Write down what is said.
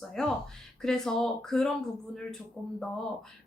그래서 그런 부분을 조금 더